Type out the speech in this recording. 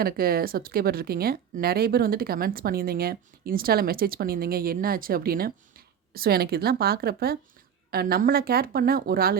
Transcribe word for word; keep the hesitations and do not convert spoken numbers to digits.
எனக்கு சப்ஸ்கிரைபர் இருக்கீங்க. நிறைய பேர் வந்துட்டு கமெண்ட்ஸ் பண்ணியிருந்தீங்க, இன்ஸ்டாவில் மெசேஜ் பண்ணியிருந்தீங்க, என்ன ஆச்சு அப்படின்னு. ஸோ எனக்கு இதெல்லாம் பார்க்குறப்ப நம்மளை கேர் பண்ண ஒரு ஆள்.